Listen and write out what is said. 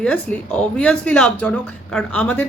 Obviously লাভজনক, কারণ আমাদের।